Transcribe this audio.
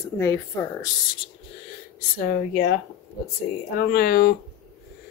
May 1st. So yeah, let's see. I don't know.